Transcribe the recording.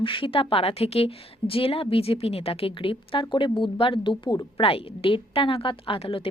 সীতাপাড়া থেকে জেলা বিজেপি নেতাকে গ্রেপ্তার করে বুধবার দুপুর প্রায় 1:30 নাগাদ আদালতে।